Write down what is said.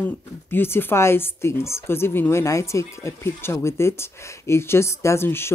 Beautifies things, because even when I take a picture with it, it just doesn't show.